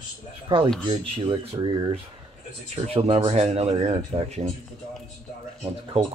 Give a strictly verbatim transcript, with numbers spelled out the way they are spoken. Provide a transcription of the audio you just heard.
It's probably good she licks her ears. Churchill never had another ear infection. Once Coco.